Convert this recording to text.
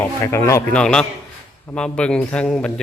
ออกไปข้างนอกพี่น้องเนาะ เอามาเบิ่งทางบรรย